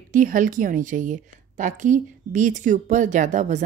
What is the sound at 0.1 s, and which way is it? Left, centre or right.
A woman's voice, right.